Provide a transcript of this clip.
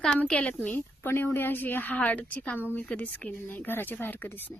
कामं केल्यात मी, पण एवढी अशी हार्डची कामं मी कधीच केली नाही, घराच्या बाहेर कधीच नाही.